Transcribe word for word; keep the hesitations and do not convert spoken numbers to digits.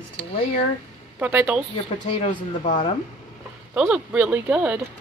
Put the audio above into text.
To layer potatoes. Your potatoes in the bottom. Those look really good.